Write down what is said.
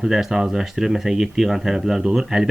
dərsə hazırlaşdırıb, məsələn 7 yığan tələbələr də olur.